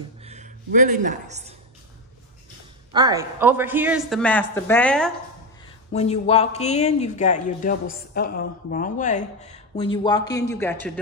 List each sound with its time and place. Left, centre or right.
0.2 s speech: centre
2.9 s speech: centre
5.9 s speech: centre